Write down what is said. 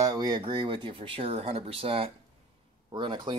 We agree with you for sure, 100%. We're going to clean.